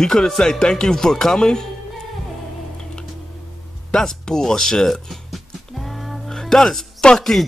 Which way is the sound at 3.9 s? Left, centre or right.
Centre.